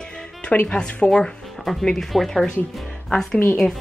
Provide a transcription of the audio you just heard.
20 past 4 or maybe 4:30, asking me if